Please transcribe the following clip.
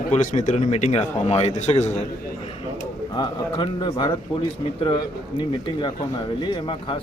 Police મિત્રોની meeting રાખવામાં આવી હતી, શું કહેશો સર? આ અખંડ ભારત પોલીસ મિત્રની મિટિંગ રાખવામાં આવેલી, એમાં ખાસ.